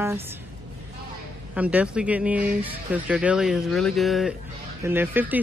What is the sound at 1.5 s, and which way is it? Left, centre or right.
Speech, centre.